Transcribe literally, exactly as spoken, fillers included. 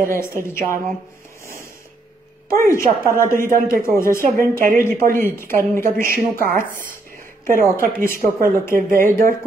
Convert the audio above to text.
Resto, diciamo. Poi ci ha parlato di tante cose, sia ben chiaro, io di politica non ne capisco un cazzo, però capisco quello che vedo e.